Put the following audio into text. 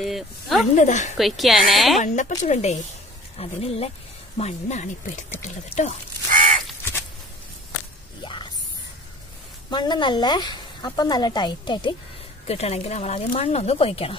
മണ്ണിതാ കൊയ്ക്കാണേ. മണ്ണപ്പം ചുടണ്ടേ, അതിനുള്ള മണ്ണാണ് ഇപ്പൊ എടുത്തിട്ടുള്ളത് കേട്ടോ. മണ്ണ് നല്ല അപ്പം നല്ല ടൈറ്റായിട്ട് കിട്ടണമെങ്കിൽ നമ്മളാദ്യം മണ്ണൊന്ന് കൊയ്ക്കണം.